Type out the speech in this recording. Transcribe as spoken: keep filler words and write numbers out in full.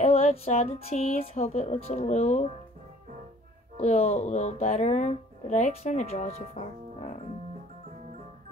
Let's add the teeth. Hope it looks a little, little, little better. Did I extend the jaw too far? Um.